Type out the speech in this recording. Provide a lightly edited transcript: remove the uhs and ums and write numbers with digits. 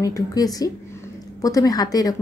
আমি ঢুকিয়েছি। প্রথমে হাতে এরকম।